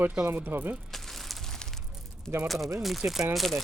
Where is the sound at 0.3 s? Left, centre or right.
Right.